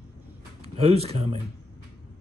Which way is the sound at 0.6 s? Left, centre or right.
Centre.